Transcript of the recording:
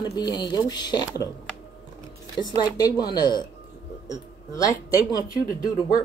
To be in your shadow. It's like they want you to do the work.